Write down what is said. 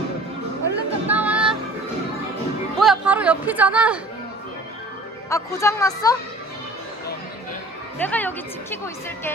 얼른 갔다 와. 뭐야, 바로 옆이잖아. 아, 고장났어? 내가 여기 지키고 있을게.